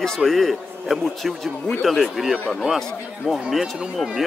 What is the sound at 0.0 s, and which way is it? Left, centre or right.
A man's voice, centre.